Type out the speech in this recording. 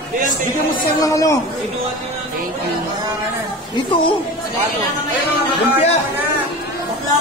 Bigyan mo sir ng ano. Thank you. Ito oh. Lumpia.